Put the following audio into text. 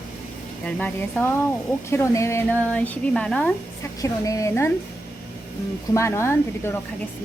10마리에서 5kg 내외는 12만원, 4kg 내외는 9만원 드리도록 하겠습니다.